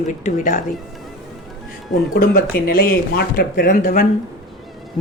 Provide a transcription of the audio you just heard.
விட்டு விடாதே. உன் குடும்பத்தின் நிலையை மாற்ற பிறந்தவன்.